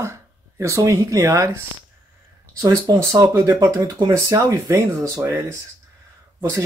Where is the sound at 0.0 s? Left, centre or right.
Right.